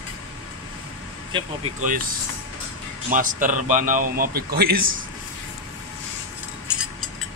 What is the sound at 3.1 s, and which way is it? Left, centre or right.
Mantra, right.